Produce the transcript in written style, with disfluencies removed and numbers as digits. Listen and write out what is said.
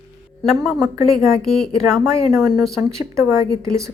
ನಮ್ಮ ಮಕ್ಕಳಿಗಾಗಿ ರಾಮಾಯಣವನ್ನು ಸಂಕ್ಷಿಪ್ತವಾಗಿ ತಿಳಿಸಿ.